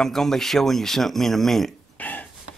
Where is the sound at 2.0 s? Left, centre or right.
Left.